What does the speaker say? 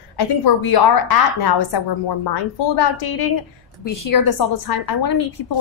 I think where we are at now is that we're more mindful about dating. We hear this all the time. I want to meet people.